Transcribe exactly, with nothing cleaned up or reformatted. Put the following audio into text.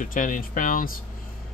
Or ten inch pounds.